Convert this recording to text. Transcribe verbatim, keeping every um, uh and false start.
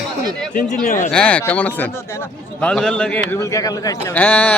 হ্যাঁ, কেমন আছেন? হ্যাঁ।